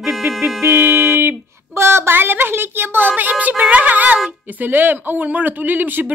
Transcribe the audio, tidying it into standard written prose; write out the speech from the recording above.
بيب بيب بيب. بابا على مهلك يا بابا، امشي بالراحة قوي. يا سلام، أول مرة تقولي لي امشي.